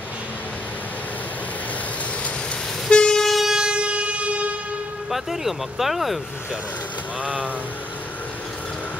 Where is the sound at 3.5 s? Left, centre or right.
Right.